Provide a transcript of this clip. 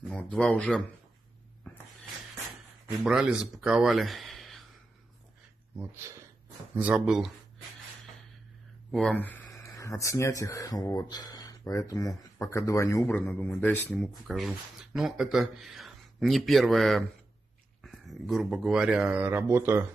Вот, два уже убрали, запаковали. Вот, забыл вам отснять их. Вот, поэтому пока два не убрано, думаю, дай сниму, покажу. Ну, это не первая, грубо говоря, работа.